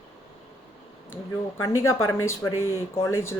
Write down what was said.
ஐயோ, கன்னிகா பரமேஸ்வரி காலேஜில்.